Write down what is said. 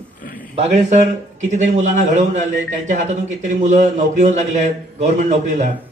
Bagade sir कितीतरी मुलांना घडवून राहिले, त्यांच्या हातातून कितीतरी मुलं नोकरीवर लागले आहेत, गव्हर्नमेंट नोकरीला.